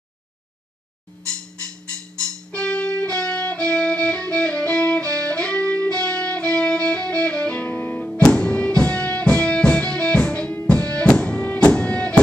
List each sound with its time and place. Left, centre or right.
2.1 s music: centre
8.1 s music: centre